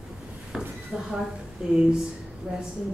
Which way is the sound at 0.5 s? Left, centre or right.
Centre.